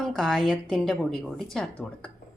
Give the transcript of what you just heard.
കായത്തിന്റെ പൊടി കൂടി ചേർത്ത് കൊടുക്കാം.